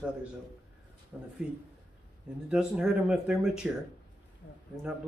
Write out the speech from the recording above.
Feathers out on the feet. And it doesn't hurt them if they're mature. They're not.